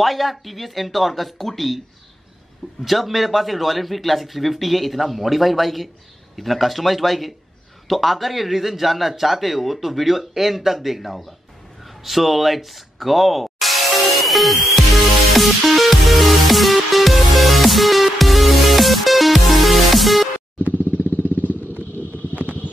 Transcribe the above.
Why are TVS Ntorq scooty जब मेरे पास एक royal Enfield classic 350 है, इतना मॉडिफाइड बाइक है, इतना कस्टमाइज्ड बाइक है। तो अगर ये रीजन जानना चाहते हो तो वीडियो एंड तक देखना होगा। So let's go.